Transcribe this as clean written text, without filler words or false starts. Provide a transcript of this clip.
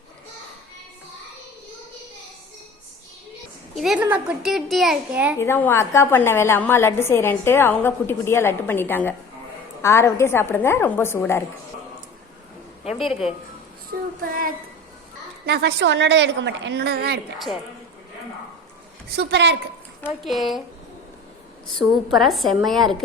இது நம்ம குட்டி குட்டியா இருக்கு. இதான் உன் அக்கா பண்ண வேலை. அம்மா லட்டு செய்கிறேன்ட்டு அவங்க குட்டி குட்டியாக லட்டு பண்ணிட்டாங்க. ஆற விட்டே சாப்பிடுங்க, ரொம்ப சூடாக இருக்கு. எப்படி இருக்கு? சூப்பரா இருக்கு. நான் ஃபர்ஸ்ட் உன்னோட எடுக்க மாட்டேன், என்னோட தான் எடுப்பேன். சரி. சூப்பரா இருக்கு. ஓகே, சூப்பராக செம்மையாக இருக்குது.